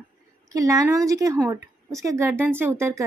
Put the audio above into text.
कि लान वांगजी के होंठ उसके गर्दन से उतरकर।